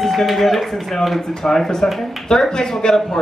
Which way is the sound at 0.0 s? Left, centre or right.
Centre.